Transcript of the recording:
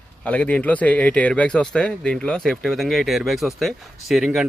అలాగే దీంట్లో 8 air bags వస్తాయి. దీంట్లో సేఫ్టీ విధంగా 8 ఎయిర్ బ్యాగ్స్ వస్తాయి. స్టీరింగ్.